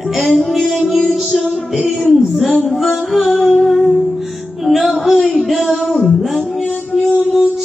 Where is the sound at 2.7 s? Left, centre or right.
Centre.